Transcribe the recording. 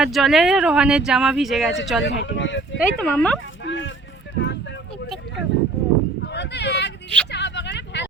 জলে রোহানের জামা ভিজে গেছে জল ঘেঁটে, তাই তো মামা?